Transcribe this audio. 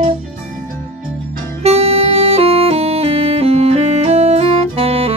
(no speech)